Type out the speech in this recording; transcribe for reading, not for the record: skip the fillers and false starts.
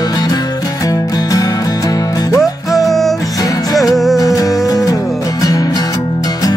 Whoa, shit's up.